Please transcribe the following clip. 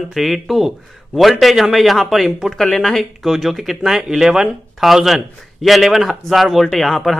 32। Voltage हमें यहाँ पर इनपुट कर लेना है जो कि कितना है 11,000 या 11,000 वोल्ट यहाँ पर।